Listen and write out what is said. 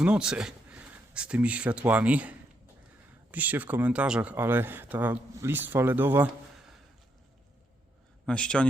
W nocy z tymi światłami. Piszcie w komentarzach, ale ta listwa LEDowa na ścianie.